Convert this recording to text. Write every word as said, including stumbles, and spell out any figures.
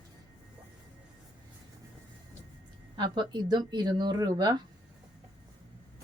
അപ്പോൾ ഇതും ഇരുന്നൂറ് രൂപ.